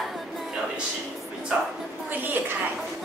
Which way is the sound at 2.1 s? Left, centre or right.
Right.